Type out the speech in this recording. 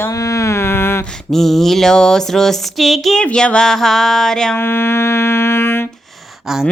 నీలో సృష్టికి వ్యవహారం.